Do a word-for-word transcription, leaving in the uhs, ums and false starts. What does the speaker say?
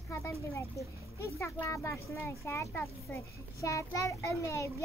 Adam deməsi, biz saxla başını, şəhid bacısı, şəhidlər ölməyib.